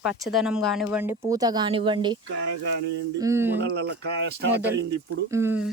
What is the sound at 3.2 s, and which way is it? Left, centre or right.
Speech, centre.